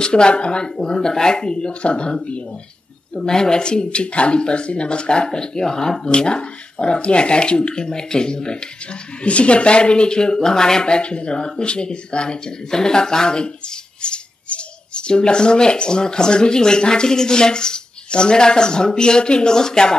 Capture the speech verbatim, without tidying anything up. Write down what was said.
उसके बाद हमारे उन्होंने बताया कि इन लोग सब भंग पिए हुए हैं। तो मैं वैसी उठी थाली पर से नमस्कार करके और हाथ धोया और अपनी अटैची उठ के मैं ट्रेन में बैठ गई। किसी के पैर भी नहीं छुए, हमारे यहाँ पैर छूने के बाद कुछ नहीं, किसी कहा नहीं चल रही। सबने कहा कहाँ गई? जब लखनऊ में उन्होंने खबर भेजी, वही कहाँ चली गई दुल्हन? तो हमने कहा सब भंग पिए हुए थे, इन लोगों से क्या बात।